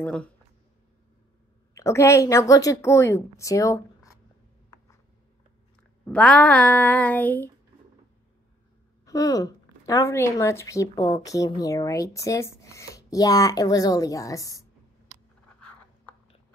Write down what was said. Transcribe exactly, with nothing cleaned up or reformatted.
Okay, now go to school, you two. Bye. Hmm, not really much people came here, right, sis? Yeah, it was only us.